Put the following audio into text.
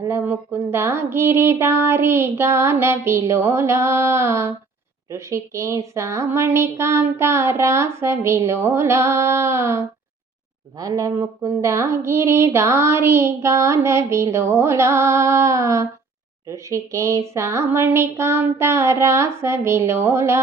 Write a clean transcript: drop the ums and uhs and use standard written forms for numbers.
ముకుంద గిరిధారి గాన విలోల, ఋషికేశ మణికాంత రాస విలోల. బలముకుంద గిరిధారి గాన విలోల, ఋషికేశ మణికాంత రాస విలోల.